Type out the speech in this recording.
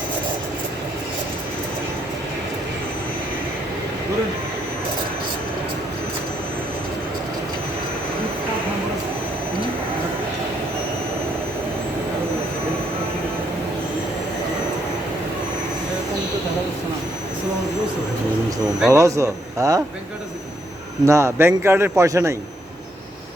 ধরুন। এরকম তো দেখা যাচ্ছে না। আসসালামু আলাইকুম। ভালো আছো? হ্যাঁ, না, ব্যাংক কার্ডের পয়সা নাই।